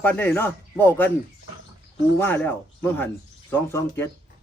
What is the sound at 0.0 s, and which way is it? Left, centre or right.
Speech, centre.